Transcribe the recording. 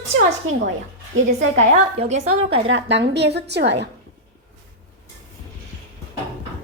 수치화시킨 거예요. 이해됐을까요? 여기에 써놓을까, 얘들아? 낭비의 수치화예요.